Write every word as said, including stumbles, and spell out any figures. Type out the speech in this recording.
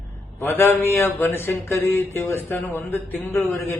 ಬಾದಾಮಿಯ ಬನಶಂಕರಿ ದೇವಸ್ಥಾನ ಒಂದು ತಿಂಗಳವರೆಗೆ.